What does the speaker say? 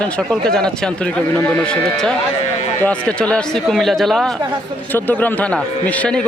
সকলকে জানাচ্ছি আন্তরিক অভিনন্দন ও শুভেচ্ছা। তো আজকে চলে আসছি কুমিল্লা জেলা 14 গ্রাম থানা মিশানি।